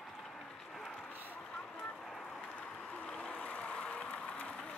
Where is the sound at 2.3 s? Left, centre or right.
Left.